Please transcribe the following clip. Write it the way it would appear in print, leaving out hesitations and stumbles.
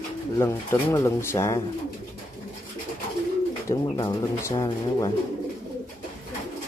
Lưng trứng nó lưng xa, trứng bắt đầu lưng xa rồi các bạn.